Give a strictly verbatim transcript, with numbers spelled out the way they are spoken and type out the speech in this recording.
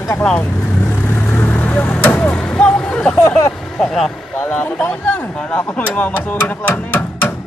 Ka clown. Kala, kala ko naman, kala ko may mamasuhin na clown na eh.